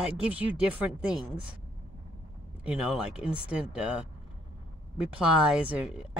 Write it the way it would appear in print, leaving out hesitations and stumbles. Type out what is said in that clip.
It gives you different things, you know, like instant replies. Or